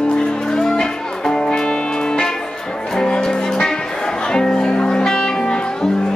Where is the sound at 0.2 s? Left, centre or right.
Centre.